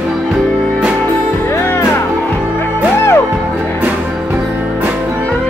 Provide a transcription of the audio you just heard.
Yeah! Woo!